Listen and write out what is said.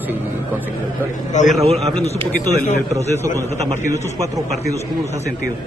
Y conseguir la victoria. Oye, Raúl, háblanos un poquito del proceso con el Tata Martino. Estos 4 partidos, ¿cómo los has sentido?